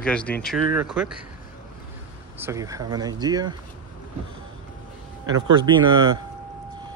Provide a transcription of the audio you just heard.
Guys, the interior quick, so you have an idea. And of course, being a